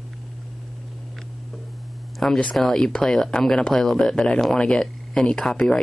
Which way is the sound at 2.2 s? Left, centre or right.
Centre.